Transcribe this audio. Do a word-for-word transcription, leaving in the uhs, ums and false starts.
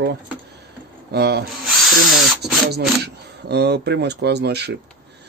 Про прямой сквозной, прямой сквозной шип.